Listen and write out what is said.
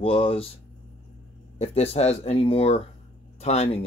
Was if this has any more timing.